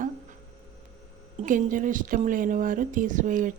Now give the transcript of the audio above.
గింజలు ఇష్టం లేని వారు తీసివేయచ్చు.